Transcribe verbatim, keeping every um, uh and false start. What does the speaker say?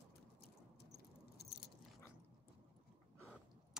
(no speech)